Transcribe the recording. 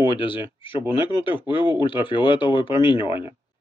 Одязі, щоб уникнути впливу ультрафіолетового випромінювання.